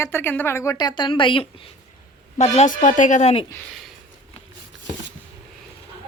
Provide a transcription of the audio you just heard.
కింద పడగొట్టేస్తారని భయం, బదలాసిపోతాయి కదా అని.